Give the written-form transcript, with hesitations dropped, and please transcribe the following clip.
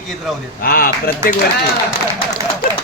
येत राहू दे. हा, प्रत्येक वर्षी.